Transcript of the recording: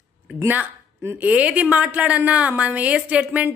ఏది మాట్లాడన్నా మనం ఏ స్టేట్మెంట్.